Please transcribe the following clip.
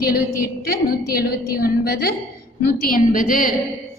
178, 179, 180.